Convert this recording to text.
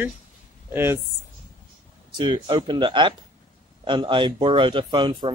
Is to open the app, and I borrowed a phone from